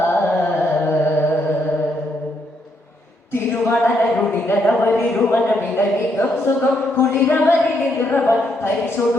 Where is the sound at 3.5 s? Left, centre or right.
Left.